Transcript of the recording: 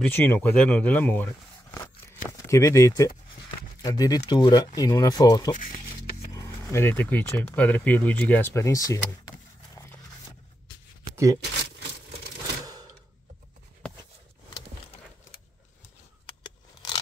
Libricino Quaderno dell'Amore, che vedete addirittura in una foto, vedete qui c'è Padre Pio e Luigi Gaspari insieme, che